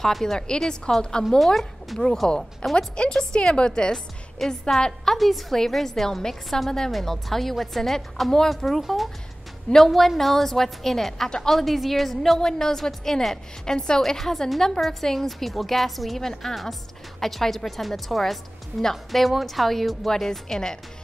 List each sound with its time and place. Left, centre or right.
0.0 s a woman's voice: centre
1.4 s a woman's voice: centre